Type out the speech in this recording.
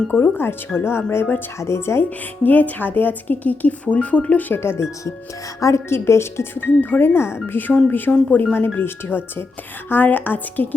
করুক। আর চলো আমরা এবার ছাদে যাই, গিয়ে ছাদে আজকে কি কি ফুল ফুটলো সেটা দেখি। আর কি বেশ কিছুদিন ধরে না ভীষণ ভীষণ পরিমাণে বৃষ্টি হচ্ছে। আর আজকে কি